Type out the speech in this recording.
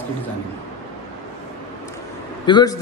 की designing. Viewers.